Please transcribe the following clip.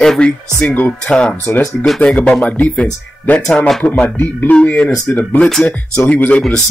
every single time. So that's the good thing about my defense. That time I put my deep blue in instead of blitzing, so he was able to